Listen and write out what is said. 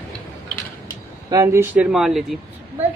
Ben de işlerimi halledeyim.